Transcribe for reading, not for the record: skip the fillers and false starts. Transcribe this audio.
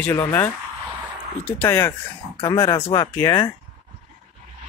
Zielone. I tutaj jak kamera złapie,